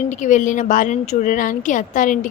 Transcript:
ఇంటికి వెళ్ళిన భార్యను చూడడానికి అత్తారింటికి.